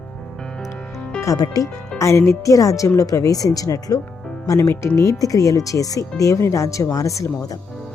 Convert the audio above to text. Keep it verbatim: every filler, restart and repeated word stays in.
కాబట్టి ఆయన నిత్య రాజ్యంలో ప్రవేశించినట్లు మనమిట్టి నీతి క్రియలు చేసి దేవుని రాజ్య వారసులమవుదాం.